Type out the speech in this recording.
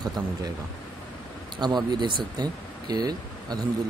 ख़त्म हो जाएगा। अब आप ये देख सकते हैं कि अल्हम्दुलिल्लाह।